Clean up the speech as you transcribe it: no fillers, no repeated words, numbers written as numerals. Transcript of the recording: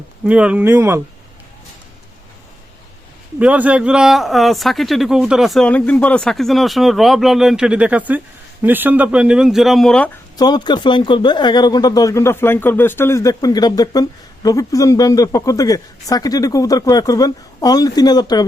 New new মাল। Viewers, একজোড়া Psaki teddy কবুতর আছে। অনেকদিন পরে সাকি জেনারেশনের র blood line teddy দেখাচ্ছি। নিঃসন্দেহে আপনারা নেবেন। জেরা মোড়া, চমৎকার ফ্লাইং করবে, 11 ঘন্টা 10 ঘন্টা ফ্লাইং করবে। স্টাইলিশ দেখবেন, গেটআপ দেখবেন। রফিক পিজন ব্র্যান্ডের পক্ষ থেকে সাকি টেডি কবুতর ক্রয় করবেন অনলি 3000 টাকা।